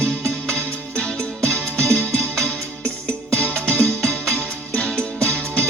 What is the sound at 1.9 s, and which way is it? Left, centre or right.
Music, centre.